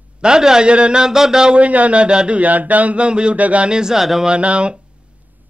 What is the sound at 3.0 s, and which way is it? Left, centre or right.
Speech, right.